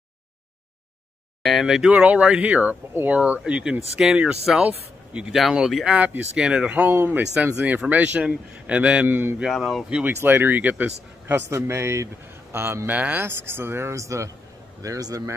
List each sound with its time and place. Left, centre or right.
1.4 s speech: centre
1.9 s speech: centre
5.3 s speech: centre
5.9 s speech: right
6.9 s a man's voice: right
7.5 s speech: centre
9.1 s a man's voice: right
9.5 s speech: centre
10.0 s speech: right
11.2 s a man's voice: right